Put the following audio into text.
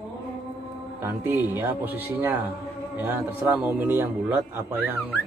Ganti ya posisinya ya, terserah mau milih yang bulat apa yang